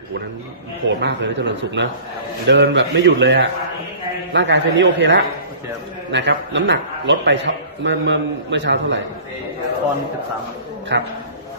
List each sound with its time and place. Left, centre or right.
0.8 s a man's voice: right
10.9 s a man's voice: right